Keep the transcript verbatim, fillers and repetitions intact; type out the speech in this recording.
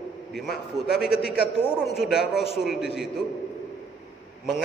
Di Ma'fu. Tapi ketika turun sudah Rasul di situ.